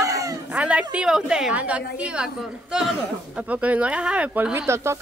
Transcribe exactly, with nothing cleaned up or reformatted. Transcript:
Anda activa usted. Ando activa con todo. ¿A poco no ya sabe? Polvito toca.